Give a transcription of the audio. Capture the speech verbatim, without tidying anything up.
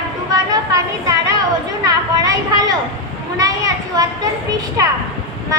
ডুবানো পানি দ্বারা ওযু না করাই ভালো। মুনাইয়া চুয়াত্তর পৃষ্ঠা।